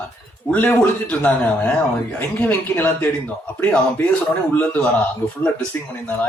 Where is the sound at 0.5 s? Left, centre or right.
Left.